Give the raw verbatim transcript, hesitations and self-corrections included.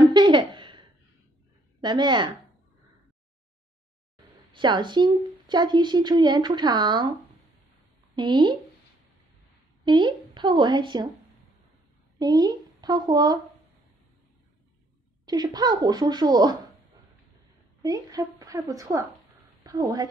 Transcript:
妹，蓝妹，小新家庭新成员出场。诶，诶，胖虎还行。诶，胖虎，这是胖虎叔叔。诶，还还不错，胖虎还。